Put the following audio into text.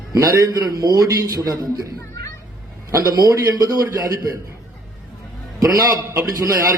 நரேந்திர மோடின்னு சொன்னா தான் தெரியும். அந்த மோடி என்பது ஒரு ஜாதி பெயர் தான். பிரணாப் அப்படின்னு சொன்னா யாருக்கு?